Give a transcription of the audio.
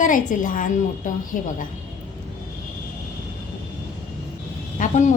करायचे लहान मोठं. हे बघा, आपण.